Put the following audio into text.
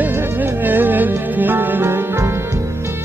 Erken.